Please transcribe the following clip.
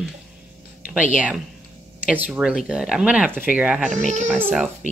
But yeah, it's really good. I'm gonna have to figure out how to make it myself.